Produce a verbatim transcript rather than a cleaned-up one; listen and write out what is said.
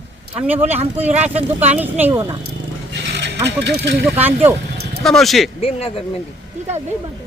हमने बोले, हमको ये राशन दुकान ही नहीं होना, हमको दूसरी दुकान दो. आता मावशी? भीमनगर मध्ये.